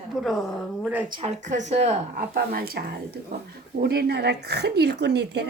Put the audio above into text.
무럭무럭 잘 커서 아빠 말 잘 듣고 우리나라 큰 일꾼이 되라.